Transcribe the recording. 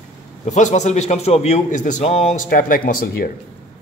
The first muscle which comes to our view is this long strap-like muscle here.